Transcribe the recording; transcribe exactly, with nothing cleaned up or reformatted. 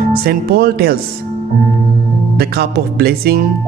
Saint Paul tells the cup of blessing.